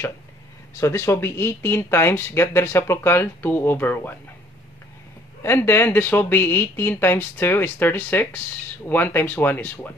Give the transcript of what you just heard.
So this will be 18 times, get the reciprocal, 2 over 1. And then this will be 18 times 2 is 36. 1 times 1 is 1.